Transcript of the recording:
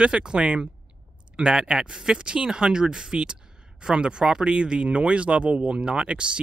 Specific claim that at 1,500 feet from the property, the noise level will not exceed.